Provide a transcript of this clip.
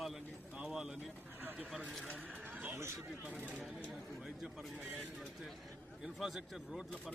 కావాలని విద్య పరంగా కానీ, ఎలక్ట్రిసిటీ పరంగా కానీ, లేకపోతే వైద్య పరంగా కానీ, లేకపోతే ఇన్ఫ్రాస్ట్రక్చర్ రోడ్ల పరంగా.